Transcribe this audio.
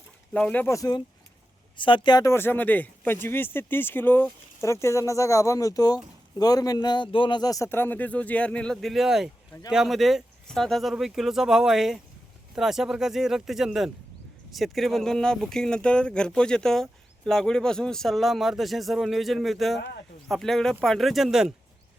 लावल्यापासून 7 ते 8 वर्षामध्ये 25 ते 30 किलो रक्तचंदनाचा गाभा मिळतो. गव्हर्नमेंटनं 2017मध्ये जो GR दिलेला आहे, त्यामध्ये 7,000 रुपये किलोचा भाव आहे. तर अशा प्रकारचे रक्तचंदन शेतकरी बंधूंना बुकिंगनंतर घरपोच येतं. लागवडीपासून सल्ला, मार्गदर्शन, सर्व नियोजन मिळतं. आपल्याकडं पांढरं चंदन.